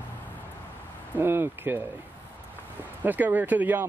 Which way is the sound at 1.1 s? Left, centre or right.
Right.